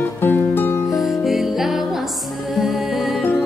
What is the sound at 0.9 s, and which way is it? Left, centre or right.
Music, centre.